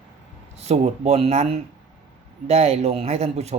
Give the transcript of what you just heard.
สูตรบนนั้นได้ลงให้ท่านผู้ชม